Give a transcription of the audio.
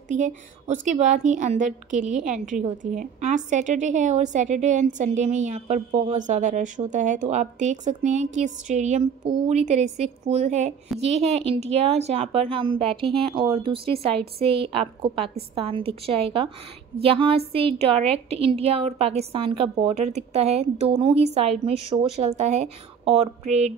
है, उसके बाद ही अंदर के लिए एंट्री होती है। आज सैटरडे है और Saturday and Sunday में यहाँ पर बहुत ज़्यादा रश होता है। तो आप देख सकते हैं कि स्टेडियम पूरी तरह से फुल है। ये है इंडिया जहाँ पर हम बैठे हैं और दूसरी साइड से आपको पाकिस्तान दिख जाएगा। यहाँ से डायरेक्ट इंडिया और पाकिस्तान का बॉर्डर दिखता है। दोनों ही साइड में शो चलता है और परेड।